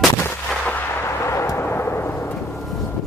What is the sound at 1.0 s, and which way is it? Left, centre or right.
Artillery fire, left.